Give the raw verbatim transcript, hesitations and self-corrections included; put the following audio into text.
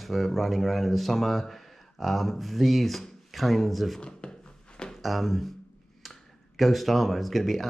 For riding around in the summer. Um, these kinds of um, ghost armor is gonna be